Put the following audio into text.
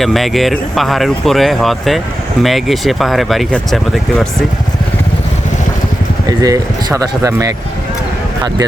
মেঘের পাহাড়ের উপরে হওয়াতে মেঘ এসে পাহাড়ে বাড়ি খাচ্ছে, আমরা দেখতে পাচ্ছি। এই যে সাদা সাদা মেঘ হাত দিয়ে।